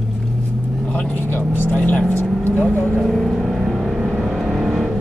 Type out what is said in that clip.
On you go. Stay left. Go, go, go.